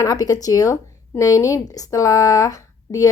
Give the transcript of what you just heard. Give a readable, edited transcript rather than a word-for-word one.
Api kecil. Nah, ini setelah dia